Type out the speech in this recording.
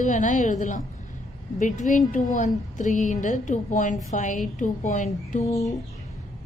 வேணால் எழுதலாம். Between 2 and 3ன்ற 2.5, 2.2.